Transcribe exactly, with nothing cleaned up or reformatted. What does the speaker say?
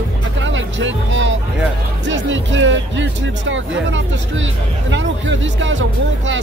A guy like Jake Paul, Yeah. Disney kid, YouTube star, coming Yeah. off the street, and I don't care, these guys are world-class.